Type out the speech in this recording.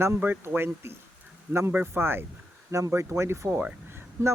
Number 20, number 5, number 24,